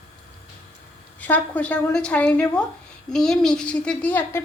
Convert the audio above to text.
সব খোসাগুলো ছাড়িয়ে নেব, নিয়ে মিক্সিতে দিয়ে একটা